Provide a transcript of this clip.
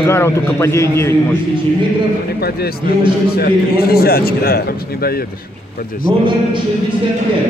Гаров только по 9,9 может. Не по 10, надо десятки. Десяточки, да. Там же не доедешь по 10. Номер 65.